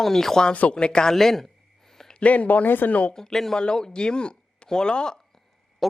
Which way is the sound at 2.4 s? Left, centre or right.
Left.